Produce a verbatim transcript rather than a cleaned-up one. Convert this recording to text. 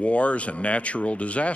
Wars and natural disasters.